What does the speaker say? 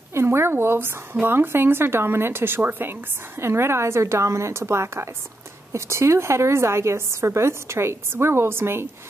In werewolves, long fangs are dominant to short fangs, and red eyes are dominant to black eyes. If two heterozygous for both traits, werewolves mate.